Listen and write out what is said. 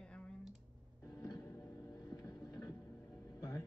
Bye.